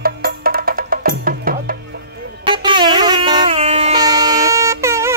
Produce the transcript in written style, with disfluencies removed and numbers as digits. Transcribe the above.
(no speech)